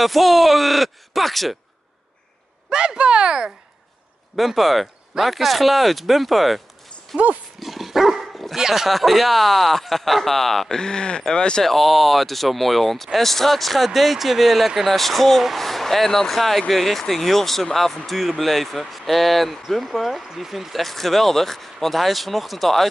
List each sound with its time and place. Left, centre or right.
0.0 s speech: centre
2.7 s speech: right
4.4 s speech: centre
7.6 s dog: centre
8.5 s speech: centre
8.8 s speech: centre
10.7 s speech: left
11.6 s speech: centre
20.7 s speech: centre